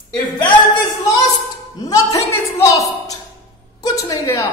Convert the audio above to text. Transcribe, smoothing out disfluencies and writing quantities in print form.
If wealth is lost, nothing is lost. कुछ नहीं गया।